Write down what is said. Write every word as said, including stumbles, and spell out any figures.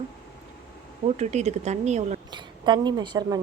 போட்டுட்டு இதுக்கு தண்ணி எவ்வளோ, தண்ணி மெஷர்மெண்ட்.